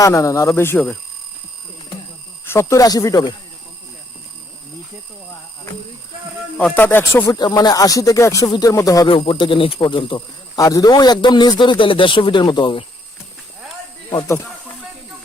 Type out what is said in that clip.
না না না, আরো বেশি হবে, 70-80 ফিট হবে। অর্থাৎ 100 ফিট, মানে 80 থেকে 100 ফিটের মতো হবে উপর থেকে নিচ পর্যন্ত। আর যদি ওই একদম নিচ ধরি তাহলে 150 ফিটের মতো হবে। অর্থাৎ।